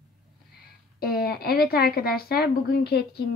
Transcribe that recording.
Evet arkadaşlar, bugünkü etkinliğimiz.